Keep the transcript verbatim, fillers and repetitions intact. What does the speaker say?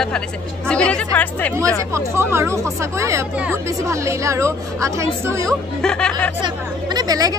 ভাল লাগিছে। জুবিন আজি ফাৰ্ষ্ট টাইম। মই আজি প্ৰথম আৰু সঁচাকৈ বহুত বেছি ভাল লাগিলে আৰু thanks to you. মানে বেলেগ।